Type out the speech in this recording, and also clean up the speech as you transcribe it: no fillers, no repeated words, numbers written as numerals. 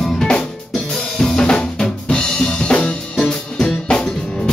(no speech)